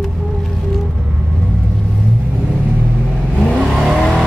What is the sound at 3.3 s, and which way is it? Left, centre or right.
Vehicle, centre.